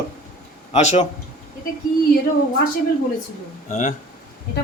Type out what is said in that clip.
আসো। এটা কি? এটা ওয়াশেবল বলেছিল। হ্যাঁ। এটা।